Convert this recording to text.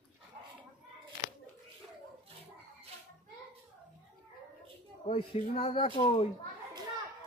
কই শিবনাথরা কই?